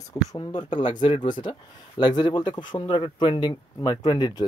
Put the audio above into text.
খুব সুন্দর একটা লাক্সারি ড্রেস। এটা লাক্সারি বলতে খুব সুন্দর একটা ট্রেন্ডিং, মানে ট্রেন্ডি ড্রেস।